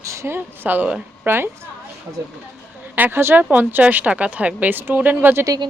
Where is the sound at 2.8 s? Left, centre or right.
Right.